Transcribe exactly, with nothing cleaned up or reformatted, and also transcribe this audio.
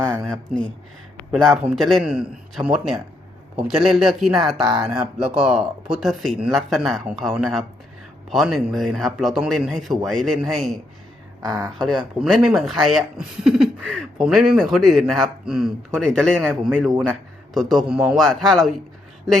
ากนะครับ นี่ เวลาผมจะเล่นชะมดเนี่ย ผมจะเล่นเลือกที่หน้าตานะครับ แล้วก็พุทธศิลป์ลักษณะของเขานะครับ เพราะหนึ่งเลยนะครับ เราต้องเล่นให้สวยเล่นให้ อ่าเขาเรียกว่าผมเล่นไม่เหมือนใครอะ ผมเล่นไม่เหมือนคนอื่นนะครับ อืม คนอื่นจะเล่นยังไงผมไม่รู้นะ ส่วนตัวผมมองว่าถ้าเราเล่น